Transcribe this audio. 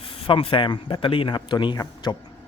ซ่อมแซมแบตเตอรี่นะครับ ตัวนี้ครับจบ